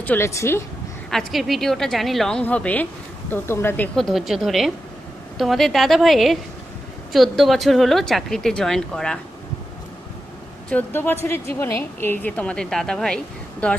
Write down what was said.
চলেছি। আজকের ভিডিওটা জানি লং হবে, তো তোমরা দেখো ধৈর্য ধরে। তোমাদের দাদা ভাইয়ের 14 বছর হলো চাকরিতে জয়েন করা। 14 বছরের জীবনে এই যে তোমাদের দাদা ভাই 10।